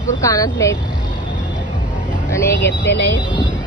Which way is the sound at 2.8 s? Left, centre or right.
Left.